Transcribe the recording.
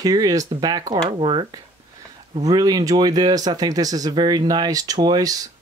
Here is the back artwork. Really enjoyed this. I think this is a very nice choice.